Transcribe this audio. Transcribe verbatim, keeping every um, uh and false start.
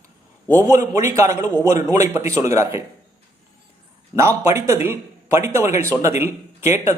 ஒவ்வொரு மொழிக்காரங்களும் ஒவ்வொரு நூலை பற்றி சொல்கிறார்கள். நாம் படித்ததில், படித்தவர்கள் சொன்னதில், கேட்டதில்.